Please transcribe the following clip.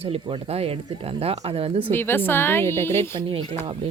சொல்லி போட்டு தான் எடுத்துகிட்டு வந்தா. அதை வந்து சுற்றி வந்து டெக்கரேட் பண்ணி வைக்கலாம் அப்படின்னு.